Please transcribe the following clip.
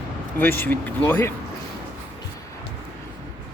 Вище від підлоги.